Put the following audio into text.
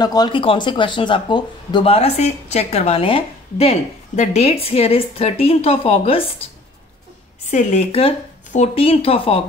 Call कि कौन से क्वेश्चंस आपको दोबारा से चेक करवाने हैं। Then the dates here is 13th of August से लेकर 14th of August.